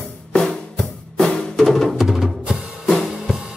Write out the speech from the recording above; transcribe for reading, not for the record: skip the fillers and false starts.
(no speech)